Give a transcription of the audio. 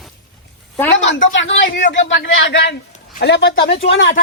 એટલે મન તો પકડાઈ ગયો કે પકડે આગળ. એટલે પણ તમે ચો ના.